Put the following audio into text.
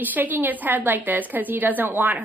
He's shaking his head like this because he doesn't want